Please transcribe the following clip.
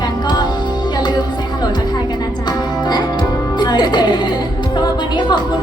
กันก็อย่าลืม say hello ทักทายกันนะจ๊ะ โอเคสำหรับวันนี้ขอบคุณ